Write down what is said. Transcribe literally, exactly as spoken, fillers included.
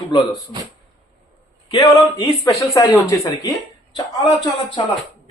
Blouse వస్తుంది. కేవలం ఈ స్పెషల్ శారీ వచ్చేసరికి చాలా చాలా చాలా.